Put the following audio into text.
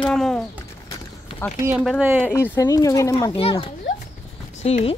Vamos, aquí en vez de irse niños, vienen más niños. Sí.